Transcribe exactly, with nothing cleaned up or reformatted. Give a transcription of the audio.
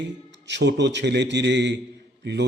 ছোট ছেলেটিরে।